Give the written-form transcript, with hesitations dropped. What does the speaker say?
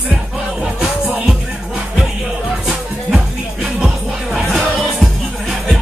That photo. So I'm looking at rock videos. Knock-knee bimbos walking like hoes. You can have them.